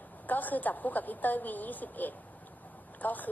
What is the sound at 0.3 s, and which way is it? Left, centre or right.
Speech, left.